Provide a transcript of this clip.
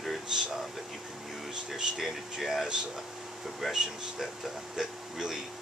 That you can use. They're standard jazz progressions that really